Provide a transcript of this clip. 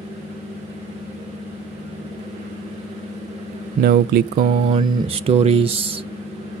Now click on stories.